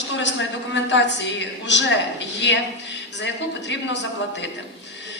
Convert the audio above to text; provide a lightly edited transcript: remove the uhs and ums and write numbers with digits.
Кошторисної документації вже є, за яку потрібно заплатити.